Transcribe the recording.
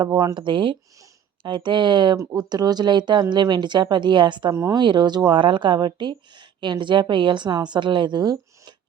బాగుంటుంది. అయితే ఉత్తి రోజులైతే అందులో వెండి చేప అది వేస్తాము. ఈరోజు వారాలు కాబట్టి ఎండు చేప వేయాల్సిన అవసరం లేదు.